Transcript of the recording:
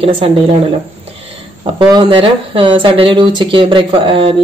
സൺഡേയിലാണല്ലോ. അപ്പോൾ അന്നേരം സൺഡേയിൽ ഒരു ഉച്ചയ്ക്ക്.